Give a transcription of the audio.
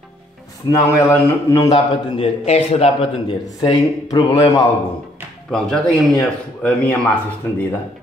Senão ela não dá para atender. Esta dá para atender, sem problema algum. Pronto, já tenho a minha massa estendida.